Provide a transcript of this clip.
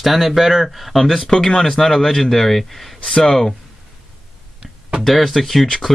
Understand it better. This Pokemon is not a legendary, so there's the huge clue.